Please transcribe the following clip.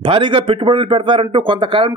భారీగా పెట్టుబడులు పెడతారంటూ కొంతకాలం.